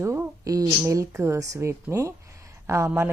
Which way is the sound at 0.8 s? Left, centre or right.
Right.